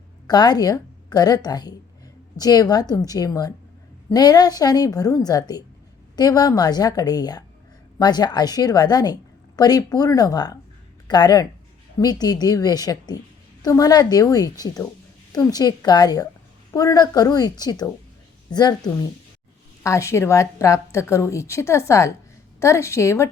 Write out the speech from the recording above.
कार्य करत आहे. जेव्हा तुमचे मन नैराश्याने भरून जाते तेव्हा माझ्याकडे या, माझ्या आशीर्वादाने परिपूर्ण व्हा, कारण मी ती दिव्य शक्ती तुम्हाला देऊ इच्छितो, तुमचे कार्य पूर्ण करू इच्छितो. जर तुम्ही आशीर्वाद प्राप्त करू इच्छित असाल तर शेवट.